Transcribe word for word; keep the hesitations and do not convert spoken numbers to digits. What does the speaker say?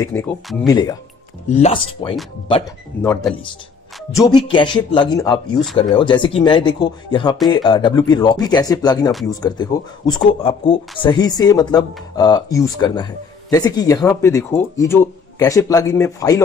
देखने को मिलेगा। Last point but not the least, जो भी कैशे प्लगइन आप यूज कर रहे हो, जैसे कि मैं देखो यहाँ पे W P rock भी कैशे प्लगइन आप यूज करते हो, उसको आपको सही से मतलब यूज करना है। जैसे कि यहाँ पे देखो ये जो कैशे प्लगइन में फाइल।